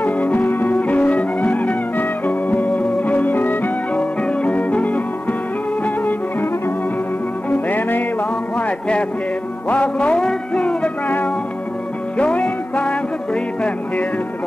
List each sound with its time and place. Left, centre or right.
0.0 s music: left
12.2 s music: centre